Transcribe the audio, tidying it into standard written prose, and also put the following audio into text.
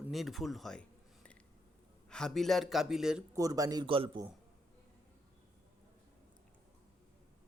নির্ভুল হয়। হাবিল আর কাবিলের কোরবানির গল্প।